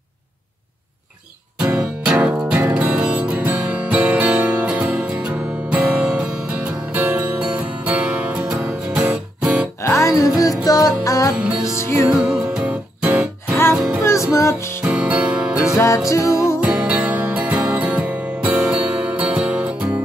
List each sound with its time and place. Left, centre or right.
2.1 s music: centre
9.8 s music: left
10.6 s music: left
12.1 s music: centre
14.3 s music: left
14.9 s music: centre
16.1 s music: left
16.6 s music: centre